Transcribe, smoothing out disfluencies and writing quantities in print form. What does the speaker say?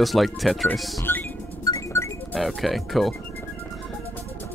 Just like Tetris. Okay, cool.